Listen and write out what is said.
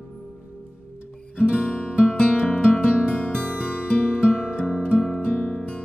(no speech)